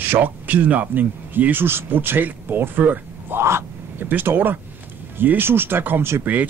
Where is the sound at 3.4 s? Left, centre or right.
Right.